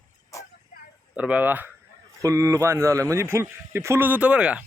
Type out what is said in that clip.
तर बघा, फुल पाणी झालं, म्हणजे फुल, हे फुलच होतं बरं का.